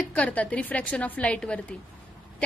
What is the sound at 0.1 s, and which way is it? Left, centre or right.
A woman's voice, left.